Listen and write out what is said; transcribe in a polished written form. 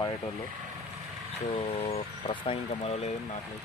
వాడేటోళ్ళు. సో ప్రస్తుతం ఇంకా మొలవలేదు నాట్లు.